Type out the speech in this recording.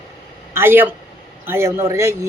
അയം, അയം എന്ന് പറഞ്ഞാൽ.